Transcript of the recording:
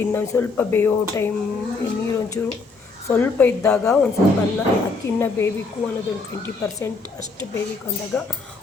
ಇನ್ನು ಸ್ವಲ್ಪ ಬೇಯೋ ಟೈಮ್, ನೀರು ಒಂಚೂರು ಸ್ವಲ್ಪ ಇದ್ದಾಗ ಒಂದು ಸ್ವಲ್ಪ ಅನ್ನ ಅಕ್ಕಿ ಇನ್ನೂ ಬೇಯಬೇಕು ಅನ್ನೋದೊಂದು 20% ಅಷ್ಟು ಬೇಯಬೇಕು ಅಂದಾಗ.